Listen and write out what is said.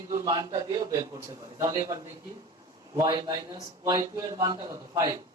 বিন্দুর মানটা দিয়েও বের করতে পারি। তাহলে এবার দেখি y minus y2 এর মানটা কত? 5।